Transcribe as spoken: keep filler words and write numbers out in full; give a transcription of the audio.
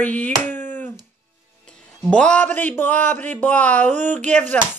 You. Blah, blah, blah, blah, blah. Who gives a